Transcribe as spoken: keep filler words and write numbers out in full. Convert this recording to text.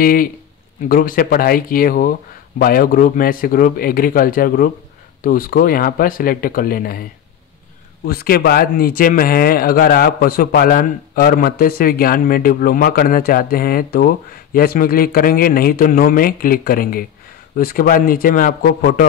Group से पढ़ाई किए हो, bio group, maths group, agriculture group, तो उसको यहाँ पर सिलेक्ट कर लेना है। उसके बाद नीचे में है, अगर आप पशुपालन और मत्स्य विज्ञान में डिप्लोमा करना चाहते हैं तो यस में क्लिक करेंगे, नहीं तो नो में क्लिक करेंगे। उसके बाद नीचे में आपको फ़ोटो।